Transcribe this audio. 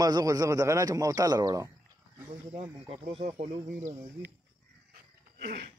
زه خو دغه نه چې ما تاله راوړم. بس دا کپړو سره خلو بوی راځي.